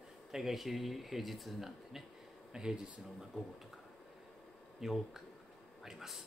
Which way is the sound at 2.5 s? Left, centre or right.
Centre.